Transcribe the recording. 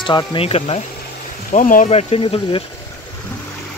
Start नहीं करना है, तो हम और बैठेंगे थोड़ी देर।